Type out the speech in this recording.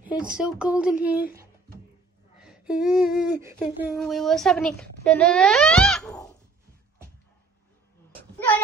It's so cold in here. Wait, what's happening? No, no, no! No.